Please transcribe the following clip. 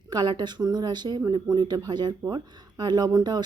কালারটা সুন্দর আসে, মানে পনিরটা ভাজার পর। আর লবণটাও।